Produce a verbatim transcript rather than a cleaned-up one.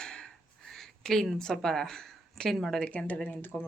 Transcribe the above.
Clean ಸ್ವಲ್ಪ clean ಮಾಡೋದಕ್ಕೆ ಅಂತೇಳಿ ನಿಂತ್ಕೊಂಡ್ಬಿಟ್ಟು.